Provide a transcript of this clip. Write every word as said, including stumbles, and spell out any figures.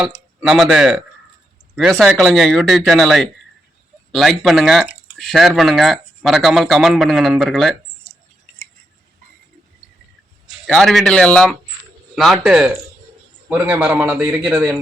நமது விவசாய கலைஞர் யூடியூப் சேனலை லைக் பண்ணுங்கள், ஷேர் பண்ணுங்கள், மறக்காமல் கமெண்ட் பண்ணுங்கள் நண்பர்களே. யார் வீட்டில் எல்லாம் நாட்டு முருங்கை மரமானது இருக்கிறது.